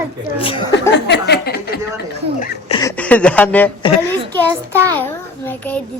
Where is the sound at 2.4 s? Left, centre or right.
Centre.